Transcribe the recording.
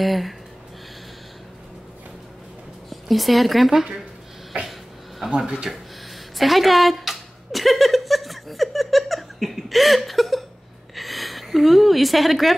You say hi to Grandpa? I want a picture. Say hi, Dad. Ooh, you say hi to Grandpa?